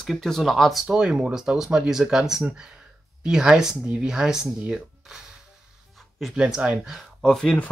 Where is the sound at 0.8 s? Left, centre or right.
Centre.